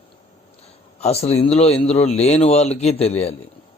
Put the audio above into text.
అసలు ఇందులో లేని వాళ్ళకి తెలియాలి.